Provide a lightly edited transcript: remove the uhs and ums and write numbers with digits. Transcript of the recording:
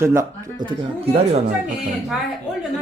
나 어떻게 기다리라나? 다 올려놔.